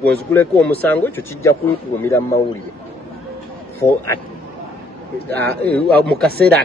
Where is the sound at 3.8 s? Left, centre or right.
Centre.